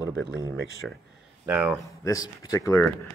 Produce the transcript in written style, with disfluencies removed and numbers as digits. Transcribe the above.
Little bit lean mixture. Now, this particular